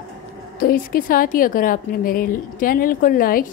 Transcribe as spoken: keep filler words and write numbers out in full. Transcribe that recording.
तो इसके साथ ही अगर आपने मेरे चैनल को लाइक।